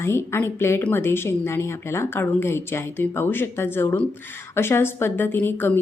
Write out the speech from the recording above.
आहे आणि प्लेटमध्ये शेंगदाणे आपल्याला काढून घ्यायचे आहे. तुम्ही पाहू शकता जवळून अशाच पद्धतीने कमी.